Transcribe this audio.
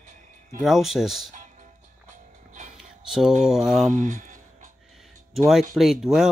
Grouses. So Dwight played well.